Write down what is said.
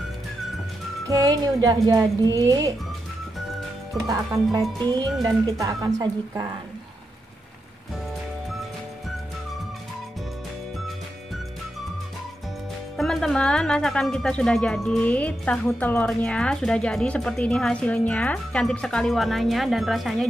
Oke, ini udah jadi. Kita akan plating dan kita akan sajikan. Teman-teman, masakan kita sudah jadi. Tahu telurnya sudah jadi, seperti ini hasilnya. Cantik sekali warnanya dan rasanya.